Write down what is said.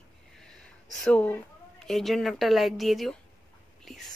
So এর জন্য একটা লাইক দিয়ে দিও প্লিজ।